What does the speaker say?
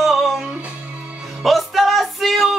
Ostala si.